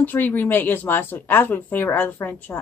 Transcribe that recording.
3 remake is my absolute favorite out of the franchise.